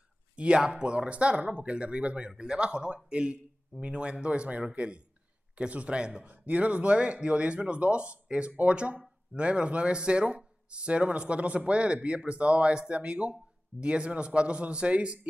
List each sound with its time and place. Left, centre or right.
0.4 s speech: right
6.3 s speech: right